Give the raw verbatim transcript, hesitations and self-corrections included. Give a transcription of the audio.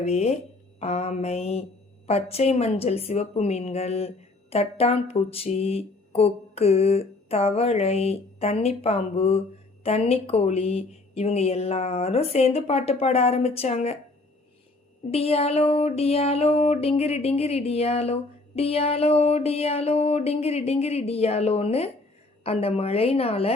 ஆமை, பச்சை மஞ்சள் சிவப்பு மீன்கள், தட்டான் பூச்சி, கொக்கு, தவளை, தண்ணிப்பாம்பு, தண்ணிக்கோழி இவங்க எல்லாரும் சேர்ந்து பாட்டு பாட ஆரம்பித்தாங்க. டியாலோ டியாலோ டிங்கிரி டிங்கிரி டியாலோ, டியாலோ டியாலோ டிங்கிரி டிங்கிரி டியாலோன்னு அந்த மழைனால.